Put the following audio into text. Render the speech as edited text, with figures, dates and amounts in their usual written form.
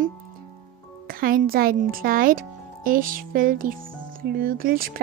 Kein Seidenkleid, ich will die Flügel.